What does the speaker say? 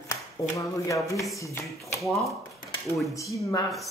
On va regarder si du 3 au 10 mars.